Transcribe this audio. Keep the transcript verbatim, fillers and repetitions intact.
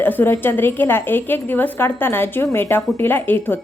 सूरजचंद्रिकेला एक एक दिवस काढताना जीव मेटाकुटीला येत होता.